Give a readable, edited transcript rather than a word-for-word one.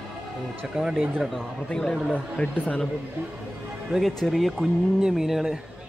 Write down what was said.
ഓ ചെക്കന്മാർ danger കേട്ടോ. അപ്പുറത്തേക്ക് ഇവിടെ ഉണ്ടല്ലോ റെഡ് സാധനം. ഇതൊക്കെ ചെറിയ കുഞ്ഞു മീനുകൾ.